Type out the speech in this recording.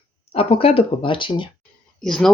А поки до побачення. І знову.